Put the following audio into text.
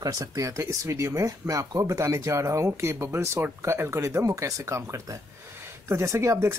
कर सकते हैं। तो इस वीडियो में मैं आपको बताने जा रहा हूँ कि बबल सॉर्ट का एल्गोरिदम वो कैसे काम करता है। तो जैसे कि आप देख